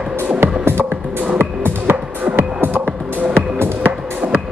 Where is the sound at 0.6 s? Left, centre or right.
Right.